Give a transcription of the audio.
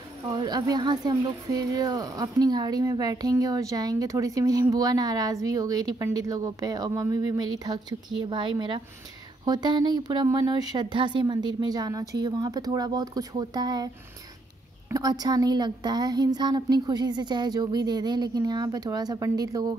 और अब यहाँ से हम लोग फिर अपनी गाड़ी में बैठेंगे और जाएंगे। थोड़ी सी मेरी बुआ नाराज़ भी हो गई थी पंडित लोगों पे, और मम्मी भी मेरी थक चुकी है। भाई मेरा होता है ना कि पूरा मन और श्रद्धा से मंदिर में जाना चाहिए, वहाँ पे थोड़ा बहुत कुछ होता है अच्छा नहीं लगता है। इंसान अपनी खुशी से चाहे जो भी दे दे, लेकिन यहाँ पे थोड़ा सा पंडित लोगों।